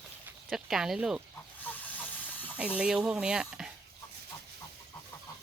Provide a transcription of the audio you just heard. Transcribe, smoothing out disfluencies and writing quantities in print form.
จัดการเลยลูก ไอ้เลวพวกเนี้ย